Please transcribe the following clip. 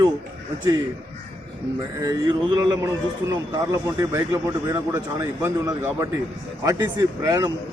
మంచి ఈ రోజులలో మనం చూస్తున్నాం, కార్ల పొంటి బైక్ల పొంటి పోయినా కూడా చాలా ఇబ్బంది ఉన్నది. కాబట్టి ఆర్టీసీ ప్రయాణం.